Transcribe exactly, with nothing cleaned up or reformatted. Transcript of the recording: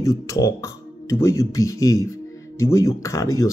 You talk, the way you behave, the way you carry yourself.